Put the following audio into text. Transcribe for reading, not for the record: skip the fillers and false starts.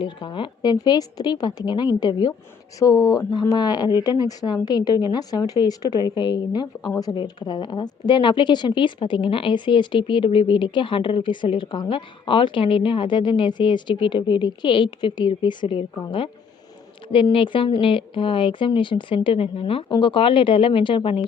சொல்லியிருக்காங்க. தென் ஃபேஸ் 3 பார்த்தீங்கன்னா interview. So நம்ம ரிட்டன் எக்ஸாமுக்கு இன்டர்வியூனா 75:25ன்னு அவங்க சொல்லியிருக்கிறாங்க. தென் அப்ளிகேஷன் ஃபீஸ் பார்த்தீங்கன்னா எஸ்சி, எஸ்டி, பிடபிள்யூபிடிக்கு 100 ருபீஸ் சொல்லியிருக்காங்க. All candidate other than SC, ST, பிடபிள்யூடிக்கு 850 rupees சொல்லியிருக்காங்க. தென் எக்ஸாமினேஷன் சென்டர் என்னென்னா உங்கள் கால் லெட்டரில் மென்ஷன் பண்ணி.